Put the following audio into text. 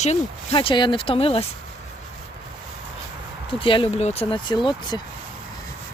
Хоча я не втомилась. Тут я люблю оце на цій лодці.